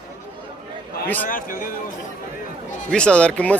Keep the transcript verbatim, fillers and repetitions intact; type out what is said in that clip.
वीस वीस हजार किंमत.